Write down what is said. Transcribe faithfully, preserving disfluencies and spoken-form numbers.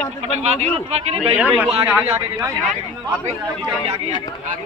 पटकवा दियो ना, उठवा के नहीं। गई गई वो आगे गई, आगे गई, आगे गई, आगे आगे आगे।